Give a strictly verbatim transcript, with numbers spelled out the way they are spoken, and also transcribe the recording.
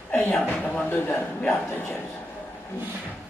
En yakın zamanda öderim. Bir hafta içerisinde.